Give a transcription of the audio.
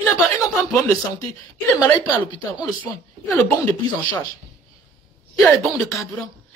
Ils n'ont pas un problème de santé. Il est malade, il part à l'hôpital, on le soigne. Il a le bon de prise en charge. Il a le bon de carburant.